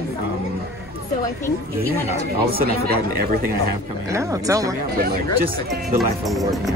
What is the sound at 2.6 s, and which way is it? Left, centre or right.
Speech, right.